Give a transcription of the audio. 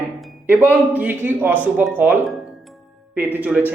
এবং কি কি অশুভ ফল পেতে চলেছে।